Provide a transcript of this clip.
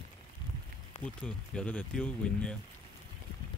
보트 여러 대 띄우고 있네요.